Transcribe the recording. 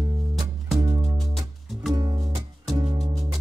(no speech)